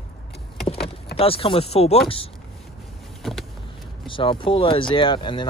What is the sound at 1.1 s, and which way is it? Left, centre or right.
Chopping, centre.